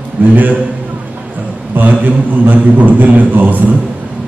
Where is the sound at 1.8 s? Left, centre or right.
Right.